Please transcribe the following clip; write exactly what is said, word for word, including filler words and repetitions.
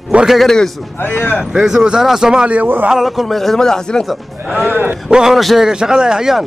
Warkayga dhegayso. Ra'iisul wasaaraha Soomaaliya wuxuu xalay la kulmay ciidamada xasilinta, wuxuuna sheegay shaqada ay hayaan.